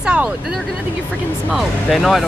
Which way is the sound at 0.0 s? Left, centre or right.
Centre.